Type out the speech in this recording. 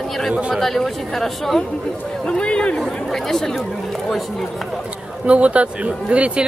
Нервы помотали очень хорошо. Но мы ее любим. Конечно, любим. Очень любим. Ну вот, говорите,